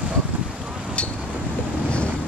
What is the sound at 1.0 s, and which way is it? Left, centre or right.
Vehicle, left.